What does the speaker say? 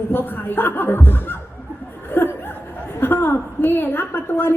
เพราะใคร อ๋อนี่รับมาตัว